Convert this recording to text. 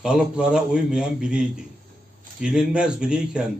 Kalıplara uymayan biriydi. Bilinmez biriyken.